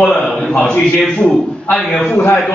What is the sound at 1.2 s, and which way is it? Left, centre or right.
Speech, left.